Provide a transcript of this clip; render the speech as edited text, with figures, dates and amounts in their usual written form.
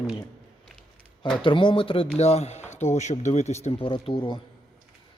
Термометри для того, щоб дивитись температуру.